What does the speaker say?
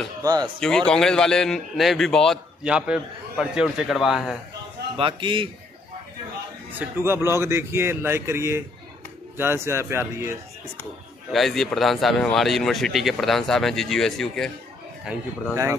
बस, क्योंकि कांग्रेस वाले ने भी बहुत यहाँ पे पर्चे उर्चे करवाए हैं। बाकी सिट्टू का ब्लॉग देखिए, लाइक करिए, ज़्यादा से ज़्यादा प्यार दीजिए इसको। गाइस ये प्रधान साहब हैं, हमारे यूनिवर्सिटी के प्रधान साहब हैं GGUSU के। Thank you प्रधान साहब।